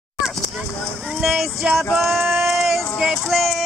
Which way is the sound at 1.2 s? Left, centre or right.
Centre.